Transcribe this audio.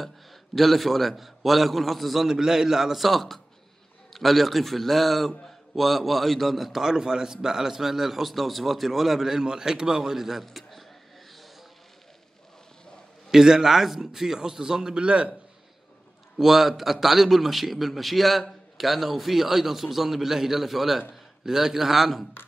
جل في علاه. ولا يكون حسن الظن بالله إلا على ساق اليقين في الله، وأيضا التعرف على أسماء الله الحسنى وصفاته العلى بالعلم والحكمة وغير ذلك. إذا العزم في حسن ظن بالله، والتعليق بالمشيئة كأنه فيه أيضا سوء ظن بالله جل في علاه، لذلك نهى عنه.